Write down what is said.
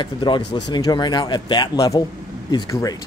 That the dog is listening to him right now at that level is great.